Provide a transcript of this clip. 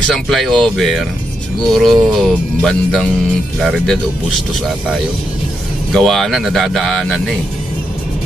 Isang flyover, siguro bandang Plaridel o Bustos ata yun. Gawa na, nadadaanan na eh.